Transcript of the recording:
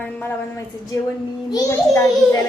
मला बनवायचं जेवण. मी मुगाची डाळ भिजायला.